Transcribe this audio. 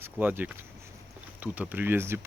Складик тут при въезде.